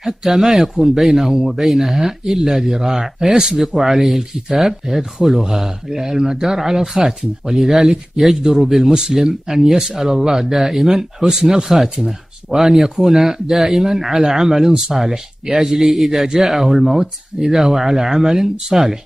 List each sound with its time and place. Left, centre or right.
0.0 s speech: centre
5.9 s speech: centre
7.5 s speech: centre
8.4 s speech: centre
17.0 s speech: right
17.6 s speech: centre